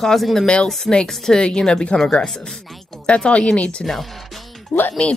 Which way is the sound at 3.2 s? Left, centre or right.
Left.